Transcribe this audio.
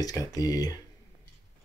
It's got the